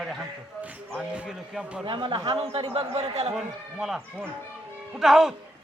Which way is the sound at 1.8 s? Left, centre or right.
Right.